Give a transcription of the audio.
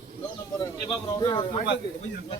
ए Babarao.